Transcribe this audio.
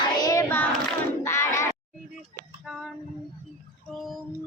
বামন পাড়া। শান্তি।